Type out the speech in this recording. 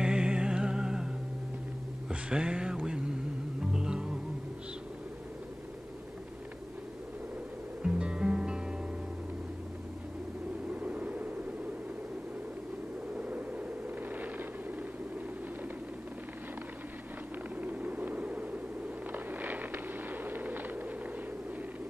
The fair wind blows.